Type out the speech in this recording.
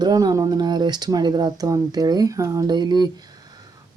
ನಾನು ಒಂದಿನ ರೆಸ್ಟ್ ಮಾಡಿದ್ರಾತು ಅಂತೇಳಿ ಡೈಲಿ.